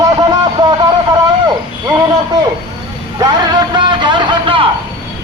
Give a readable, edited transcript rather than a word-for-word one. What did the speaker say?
प्रवाशांना सहकार्य करावे ही विनंती. जाहीर सूचना, जाहीर सूचना.